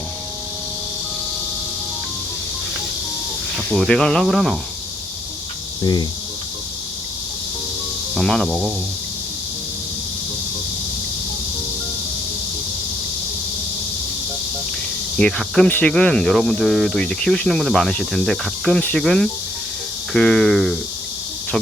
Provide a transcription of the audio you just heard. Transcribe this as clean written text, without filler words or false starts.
자꾸 어디 갈라 그러노? 네. 맘마 하나 먹어. 이게 가끔씩은 여러분들도 이제 키우시는 분들 많으실 텐데 가끔씩은.